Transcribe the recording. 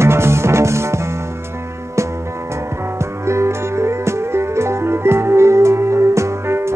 (no speech)